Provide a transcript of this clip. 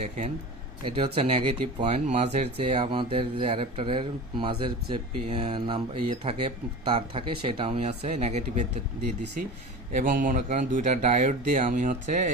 দেখেন, এটা হচ্ছে নেগেটিভ পয়েন্ট। মাঝের যে আমাদের যে অ্যাডাপ্টারের মাঝের যে নাম ইয়ে থাকে, তার থাকে, সেটা আমি আছে নেগেটিভে দিয়ে দিছি। এবং মনে করেন দুইটা ডায়োড দিয়ে আমি হচ্ছে।